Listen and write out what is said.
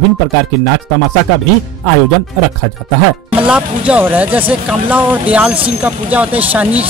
विभिन्न प्रकार के नाच तमाशा का भी आयोजन रखा जाता है। कमला पूजा हो रहा है, जैसे कमला और दयाल सिंह का पूजा होता है, शनि।